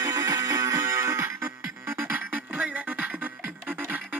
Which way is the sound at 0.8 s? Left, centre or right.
Right.